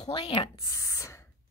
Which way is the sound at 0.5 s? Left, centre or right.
Left.